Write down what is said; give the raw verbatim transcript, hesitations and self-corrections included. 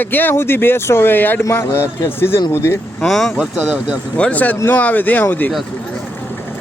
ક્યાં સુધી બેસો હવે યાર્ડમાં? હવે ઠેઠ સિઝન સુધી. હા. વરસાદ આવે ત્યાં સુધી. વરસાદ ન આવે ત્યાં સુધી. ત્યાં સુધી.